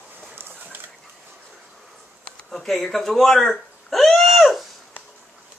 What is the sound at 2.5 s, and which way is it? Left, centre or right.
Speech, centre.